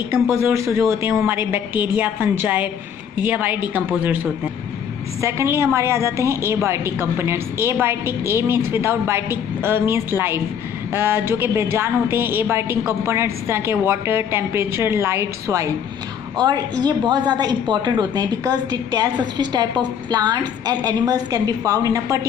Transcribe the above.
Decomposers जो होते हैं वो हमारे बैक्टीरिया, फंजाई, ये हमारे डिकम्पोजर्स होते हैं। सेकेंडली हमारे आ जाते हैं abiotic components. Abiotic, A means without, biotic means life, जो कि बेजान होते हैं। एबायोटिक कंपोनेंट्स तरह के water, temperature, light, soil, और ये बहुत ज़्यादा इंपॉर्टेंट होते हैं because they tells us which type of plants and animals can be found in a particular।